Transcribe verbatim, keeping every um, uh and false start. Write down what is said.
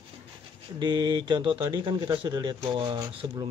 Di contoh tadi kan kita sudah lihat bahwa sebelum